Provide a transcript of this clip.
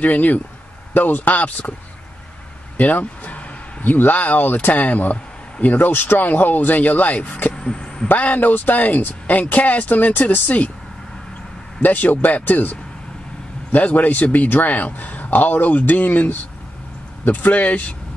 Hindering you, those obstacles, you know, you lie all the time, or, you know, those strongholds in your life, bind those things and cast them into the sea. That's your baptism. That's where they should be drowned. All those demons, the flesh.